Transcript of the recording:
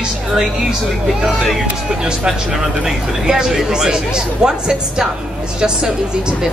They easily pick up there. You just put your spatula underneath and it easily rises. Once it's done, it's just so easy to lift.